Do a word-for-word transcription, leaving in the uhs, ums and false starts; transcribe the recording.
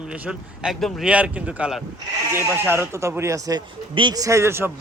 Combination, একদম rare কিন্তু colour. এই যে এই পাশে আরো তোতাপুরি আছে, বিগ সাইজের সব।